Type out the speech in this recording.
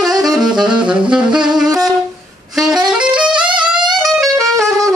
(no speech)